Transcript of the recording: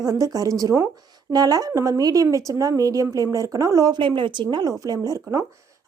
வந்து கரிஞ்சிரும். அதனால் நம்ம மீடியம் வச்சோம்னா மீடியம் ஃப்ளேமில் இருக்கணும், லோ ஃப்ளேமில் வச்சிங்கன்னா லோ ஃப்ளேமில் இருக்கணும்.